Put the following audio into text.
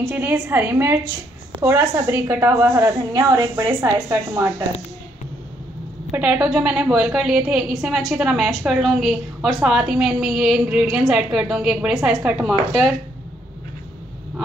Chillies, हरी मिर्च, थोड़ा सा बारीक कटा हुआ हरा धनिया और एक बड़े साइज़ का टमाटर। पोटैटो जो मैंने बॉईल कर लिए थे इसे मैं अच्छी तरह मैश कर लूँगी और साथ ही मैं इनमें ये इंग्रेडिएंट्स ऐड कर दूँगी। एक बड़े साइज़ का टमाटर,